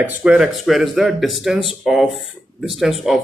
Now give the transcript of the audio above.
X square, x square is the distance of